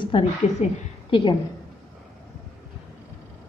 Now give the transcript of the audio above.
तरीके से, ठीक है।